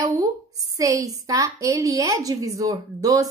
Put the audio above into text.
O 6, tá? Ele é divisor do